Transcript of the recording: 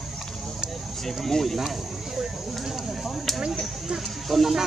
មួយណាកូនណា។